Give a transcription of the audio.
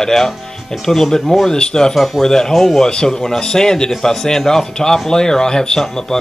Out and put a little bit more of this stuff up where that hole was, so that when I sand it, if I sand off the top layer, I'll have something up.